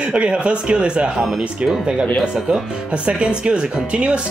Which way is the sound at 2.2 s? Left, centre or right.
Centre.